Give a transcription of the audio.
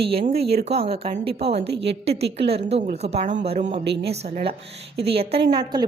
எங்கே இருக்கோ அங்கே கண்டிப்பாக வந்து 8 திக்குலேருந்து உங்களுக்கு பணம் வரும் அப்படின்னே சொல்லலாம். இது எத்தனை நாட்கள்?